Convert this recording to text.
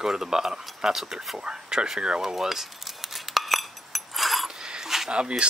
Go to the bottom. That's what they're for. Try to figure out what it was. Obviously.